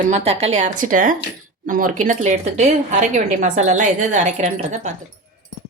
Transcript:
தக்காளி அரைச்சிட்டேன். நம்ம ஒரு கிண்ணத்தில் எடுத்துக்கிட்டு அரைக்க வேண்டிய மசாலாலாம் எது எது அரைக்கிறேன்றதை பார்த்து.